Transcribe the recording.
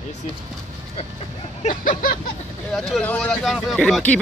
You see? Yeah, I told you that Keep.